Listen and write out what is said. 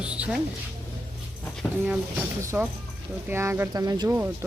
છે અહીંયા આખી શોપ. તો ત્યાં આગળ તમે જુઓ તો.